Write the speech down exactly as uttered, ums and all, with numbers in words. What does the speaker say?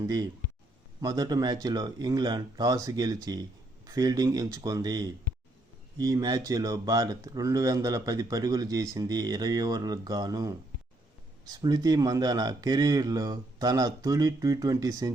మొదటి మ్యాచ్లో England toss గెలిచి ఫీల్డింగ్ ఎంచుకుంది. ఈ మ్యాచ్లో భారత్ రెండు వందల పది పరుగులు చేసింది ఇరవై ఓవర్లకు గాను. స్మృతి మంధాన కెరీర్లో తన తొలి టీ ట్వంటీ.